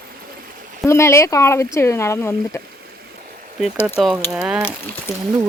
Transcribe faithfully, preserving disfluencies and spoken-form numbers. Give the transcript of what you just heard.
முள்ளு மேலேயே காலை வச்சு நடந்து வந்துட்டேன். இருக்கிற தோகை இப்படி வந்து.